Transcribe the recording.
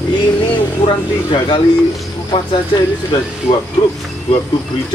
Ini ukuran 3 kali 4 saja ini sudah dua grup breeder.